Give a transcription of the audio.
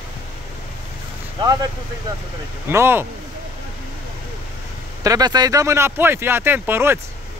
N-avem cum să-i dăm să trecem. Nu! Trebuie să-i dăm înapoi, fii atent, pe roți.